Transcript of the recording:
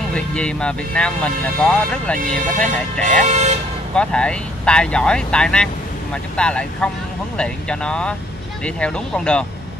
Việc gì mà Việt Nam mình là có rất là nhiều cái thế hệ trẻ có thể tài giỏi, tài năng mà chúng ta lại không huấn luyện cho nó đi theo đúng con đường.